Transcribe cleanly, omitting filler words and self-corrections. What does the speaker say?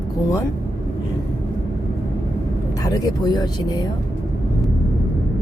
공원? 다르게 보여지네요.